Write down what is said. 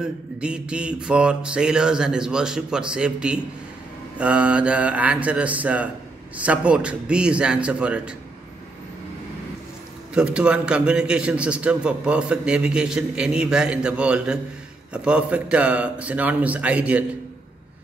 Deity for sailors and is worshipped for safety. The answer is support. B is the answer for it. Fifth one, communication system for perfect navigation anywhere in the world. A perfect synonym is ideal.